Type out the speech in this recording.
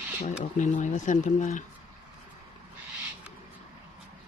ถอยออกหน่อยๆ ว่าซั่นเพิ่นว่า